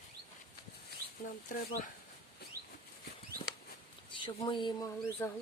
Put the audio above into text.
Нам треба, щоб ми її могли заглушити.